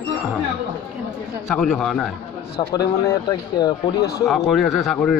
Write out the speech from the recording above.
চাকৰি হোৱা নাই? চাকৰি মানে এটা কৰি আছোঁ। কৰি আছে চাকৰি।